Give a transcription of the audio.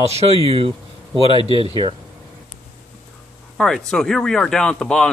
I'll show you what I did here. All right, so here we are down at the bottom.